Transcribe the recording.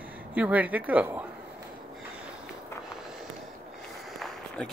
You're ready to go.